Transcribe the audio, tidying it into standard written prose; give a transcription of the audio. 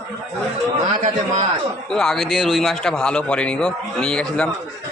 মাছ আছে, মাছ। তো আগের দিন রুই মাছটা ভালো পড়েনি গো, নিয়ে গেছিলাম।